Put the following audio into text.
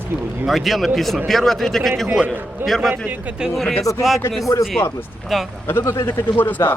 А где написано? Первая, третья категория. До третьої Первая, третья категорії Это третья категория складності. складности. Да. Это третья категория.